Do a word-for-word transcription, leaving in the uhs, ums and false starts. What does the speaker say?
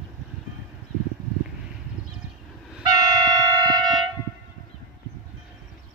(no speech)